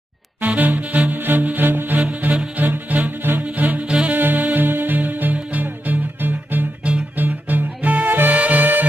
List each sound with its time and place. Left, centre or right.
0.5 s music: right
2.2 s music: centre
2.5 s music: right
3.4 s music: right